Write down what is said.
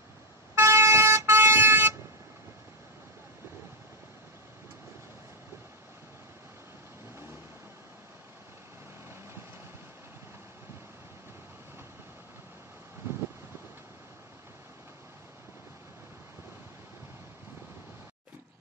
(no speech)